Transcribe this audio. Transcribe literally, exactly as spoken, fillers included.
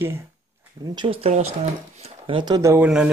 Ничего страшного. Зато довольно.